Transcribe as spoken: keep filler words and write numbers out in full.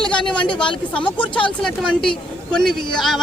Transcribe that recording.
కానివ్వండి, వాళ్ళకి సమకూర్చాల్సినటువంటి కొన్ని.